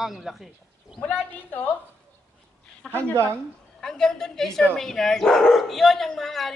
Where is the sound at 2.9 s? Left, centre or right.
Right.